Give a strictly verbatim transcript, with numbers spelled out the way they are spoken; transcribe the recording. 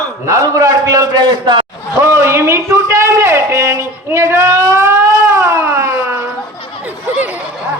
నలుగురు ఆడపిల్లలు ప్రేమిస్తారు. Oh, you mean two time late? ఇంకా.